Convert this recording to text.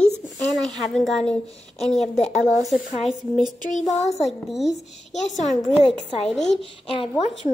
And I haven't gotten any of the LOL Surprise mystery balls like these yet, so I'm really excited. And I've watched